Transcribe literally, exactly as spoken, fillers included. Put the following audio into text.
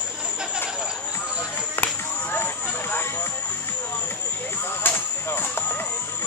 Oh.